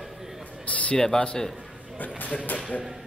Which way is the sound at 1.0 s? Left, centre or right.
Left.